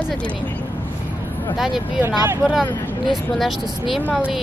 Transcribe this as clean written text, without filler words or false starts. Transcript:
Pozadini. Dan je bio naporan, nismo nešto snimali.